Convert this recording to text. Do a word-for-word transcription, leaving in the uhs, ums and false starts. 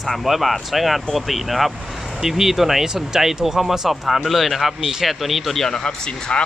สามร้อย บาทใช้งานปกตินะครับ พี่ๆตัวไหนสนใจโทรเข้ามาสอบถามได้เลยนะครับ มีแค่ตัวนี้ตัวเดียวนะครับ สินค้า